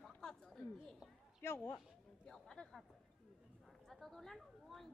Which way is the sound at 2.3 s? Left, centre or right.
Centre.